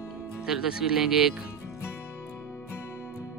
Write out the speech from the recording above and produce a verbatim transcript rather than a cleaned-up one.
तस्वीर लेंगे एक।